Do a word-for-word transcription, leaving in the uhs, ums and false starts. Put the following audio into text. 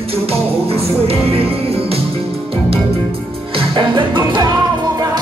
To all this waiting, and let the power.